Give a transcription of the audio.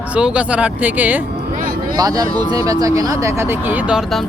চৌগাছার হাট থেকে বাজার বুঝে বেচা কেনা দেখা দেখি দরদাম।